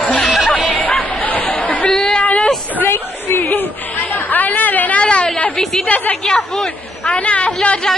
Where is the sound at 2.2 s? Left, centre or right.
Left.